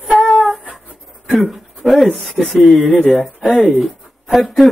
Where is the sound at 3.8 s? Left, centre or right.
Centre.